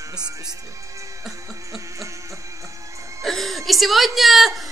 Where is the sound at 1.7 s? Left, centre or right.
Right.